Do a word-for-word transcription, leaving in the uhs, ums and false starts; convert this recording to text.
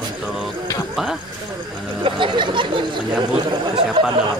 Untuk apa? Eh, menyambut kesiapan dalam.